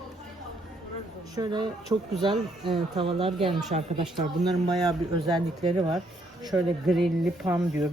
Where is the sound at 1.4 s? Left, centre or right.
Centre.